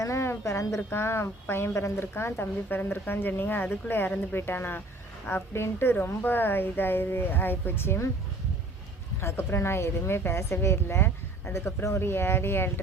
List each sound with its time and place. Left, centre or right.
0.0 s speech: left
0.8 s a woman's voice: left
9.2 s a woman's voice: left